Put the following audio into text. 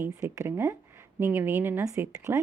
நெய் சேர்க்குறேங்க. நீங்கள் வேணும்னா சேர்த்துக்கலாம்.